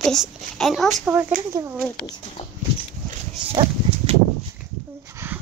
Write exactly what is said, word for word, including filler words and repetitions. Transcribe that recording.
This, and also we're gonna give away these flowers. So.